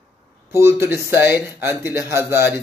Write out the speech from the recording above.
Pull to the side until the hazard is